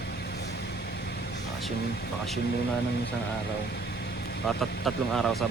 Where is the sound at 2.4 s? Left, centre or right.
Left.